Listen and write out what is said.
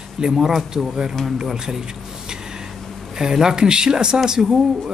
الإمارات وغيرها من دول الخليج. لكن الشيء الأساسي هو.